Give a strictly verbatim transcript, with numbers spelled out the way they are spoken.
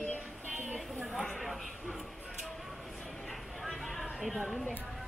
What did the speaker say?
Eh, bangun deh.